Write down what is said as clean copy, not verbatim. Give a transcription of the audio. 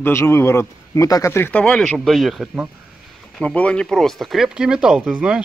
Даже выворот. Мы так отрихтовали, чтобы доехать, но было непросто. Крепкий металл, ты знаешь?